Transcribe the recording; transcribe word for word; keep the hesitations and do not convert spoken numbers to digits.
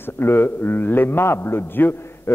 Le- L'aimable Dieu.